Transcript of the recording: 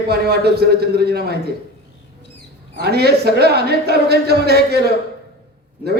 पाणी वाटप शरदचंद्रजींना माहिती आहे. आणि हे सगळं अनेक तालुक्यांच्या मध्ये हे केलं. नवीन.